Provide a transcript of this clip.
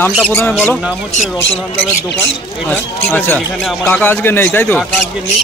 নামটা প্রথমে বলো। নাম হচ্ছে রতন হালদারের দোকান এটা। ঠিক আছে, এখানে আমার কাকা আজকে নেই, তাই তো? কাকা আজকে নেই।